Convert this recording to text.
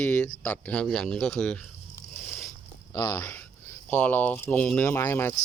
ที่ตัดนะครับอย่างหนึ่งก็คือ พอเราลงเนื้อไม้มา